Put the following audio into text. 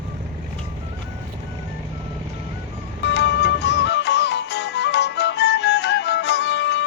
(no speech)